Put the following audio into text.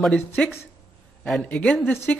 Number is 6, and again this 6.